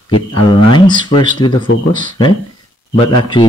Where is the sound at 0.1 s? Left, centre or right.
Centre.